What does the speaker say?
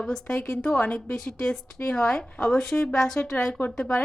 অবস্থায় কিন্তু অনেক বেশি টেস্টি হয়। অবশ্যই বাসায় ট্রাই করতে পারেন।